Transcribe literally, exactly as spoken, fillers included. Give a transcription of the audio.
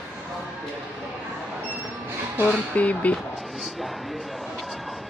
Four T V.